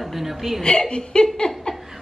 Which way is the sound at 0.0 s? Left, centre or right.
Centre.